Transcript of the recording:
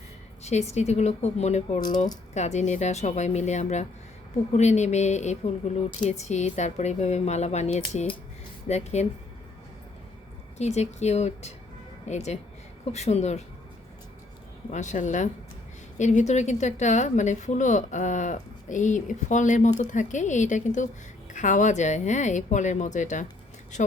সেই স্মৃতিগুলো খুব মনে পড়লো। কাজিনেরা সবাই মিলে আমরা পুকুরে নেমে এই ফুলগুলো উঠিয়েছি, তারপরে এইভাবে মালা বানিয়েছি। দেখেন কি যে কিউট, এই যে খুব সুন্দর মাশাআল্লাহ। এর ভিতরে কিন্তু একটা মানে ফুলও এই ফলের মতো থাকে, এইটা কিন্তু খাওয়া যায়। হ্যাঁ, এই ফলের মতো এটা।